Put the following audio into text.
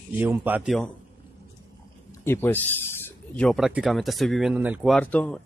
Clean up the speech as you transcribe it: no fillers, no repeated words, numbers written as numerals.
Y un patio. Y pues yo prácticamente estoy viviendo en el cuarto.